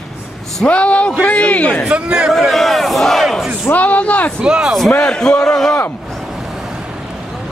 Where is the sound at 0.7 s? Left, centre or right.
Left.